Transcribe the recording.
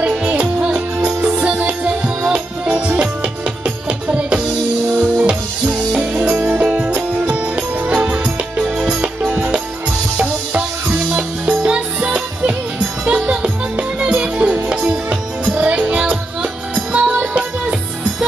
Senajan.